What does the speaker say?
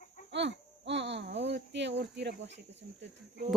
अँ अँ अँ हो, त्यहाँ ओरतिर बसेको छौँ त्यो थुप्रो।